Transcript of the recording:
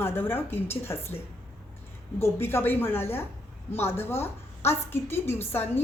माधवराव किंचित हसले. गोपिकाबाई म्हणाल्या, माधवा, आज किती दिवसांनी.